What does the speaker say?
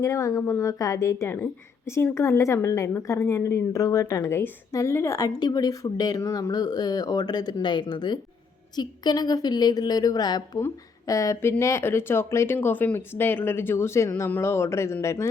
ഇങ്ങനെ വാങ്ങാൻ പോകുന്നതൊക്കെ ആദ്യമായിട്ടാണ്. പക്ഷേ എനിക്ക് നല്ല ചമ്മലുണ്ടായിരുന്നു, കാരണം ഞാനൊരു ഇൻട്രോവേർട്ടാണ് ഗൈസ്. നല്ലൊരു അടിപൊളി ഫുഡായിരുന്നു നമ്മൾ ഓർഡർ ചെയ്തിട്ടുണ്ടായിരുന്നത്. ചിക്കനൊക്കെ ഫില്ല് ചെയ്തിട്ടുള്ളൊരു റാപ്പും പിന്നെ ഒരു ചോക്ലേറ്റും കോഫിയും മിക്സ്ഡ് ആയിട്ടുള്ളൊരു ജ്യൂസായിരുന്നു നമ്മൾ ഓർഡർ ചെയ്തിട്ടുണ്ടായിരുന്നത്.